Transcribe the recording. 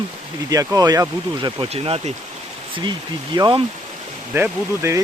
від якого я буду вже починати свій підйом, де буду дивитися.